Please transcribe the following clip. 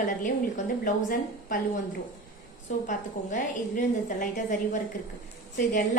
கலர்லேயே உங்களுக்கு வந்து ப்ளவுஸ் அண்ட் பல்லு வந்துடும். ஸோ பார்த்துக்கோங்க, இதுலேயும் இந்த லைட்டாக ஜரி ஒர்க் இருக்குது. ஸோ இது எல்லா